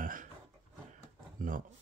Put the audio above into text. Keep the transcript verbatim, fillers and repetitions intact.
No.